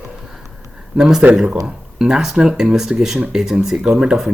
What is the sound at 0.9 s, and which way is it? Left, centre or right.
Speech, centre.